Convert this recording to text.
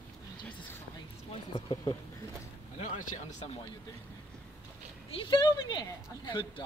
Jesus Christ, why is this I don't actually understand why you're doing this. Are you filming it? You could die.